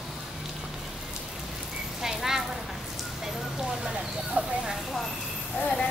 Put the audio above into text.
ใส่ล่างมันนะคะใส่ตรงโคนมันอ่ะเดี๋ยวเอาไปหาพ่อเออนั่น